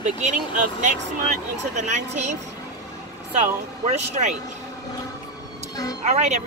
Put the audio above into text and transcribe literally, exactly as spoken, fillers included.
Beginning of next month into the nineteenth. So we're straight. All right, everybody.